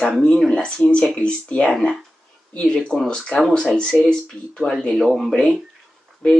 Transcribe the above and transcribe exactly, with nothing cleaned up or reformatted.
Camino en la ciencia cristiana y reconozcamos al ser espiritual del hombre.